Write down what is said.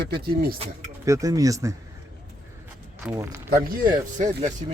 П'ятимісне. П'ятимісний. От. Там є все для сім'ї.